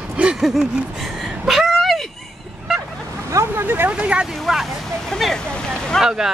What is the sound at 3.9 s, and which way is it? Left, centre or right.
Speech, right.